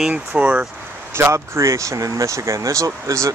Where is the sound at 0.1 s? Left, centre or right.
Right.